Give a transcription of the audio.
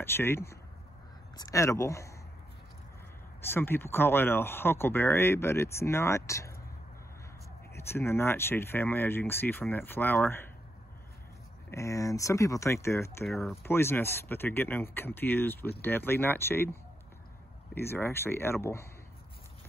Nightshade. It's edible. Some people call it a huckleberry, but it's not. It's in the nightshade family, as you can see from that flower. And some people think they're poisonous, but they're getting them confused with deadly nightshade. These are actually edible.